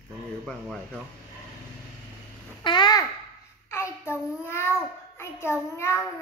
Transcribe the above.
Có nhớ bà ngoại không? À, ai trồng nhau, ai trồng nhau.